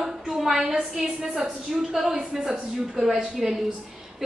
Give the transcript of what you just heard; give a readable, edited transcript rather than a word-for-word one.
2 minus के इसमें substitute करो, इसमें सब्स्टिट्यूट करो H की वैल्यूज।